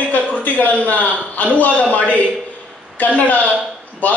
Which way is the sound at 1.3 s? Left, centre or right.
Left.